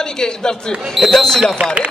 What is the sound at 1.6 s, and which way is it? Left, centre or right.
Speech, right.